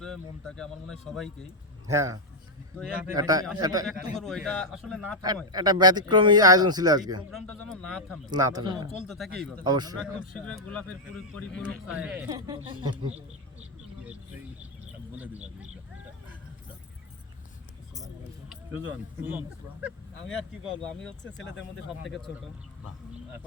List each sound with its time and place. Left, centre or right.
0.0 s speech: centre
1.9 s a man's voice: centre
3.8 s speech: centre
5.5 s a man's voice: centre
7.3 s speech: centre
8.3 s a man's voice: centre
9.0 s speech: centre
9.6 s a man's voice: centre
10.0 s a man's voice: centre
15.1 s speech: centre
19.2 s speech: centre